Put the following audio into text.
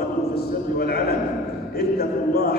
في السر والعلن. اتقوا الله.